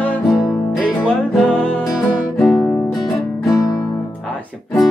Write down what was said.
E igualdad. Ah, siempre.